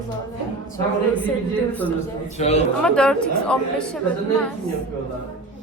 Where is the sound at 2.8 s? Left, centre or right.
Centre.